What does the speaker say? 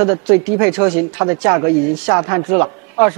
的最低配车型，它的价格已经下探至了20。